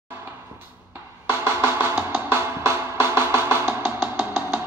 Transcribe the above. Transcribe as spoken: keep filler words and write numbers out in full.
(no speech)